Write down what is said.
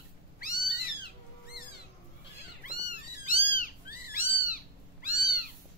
(no speech)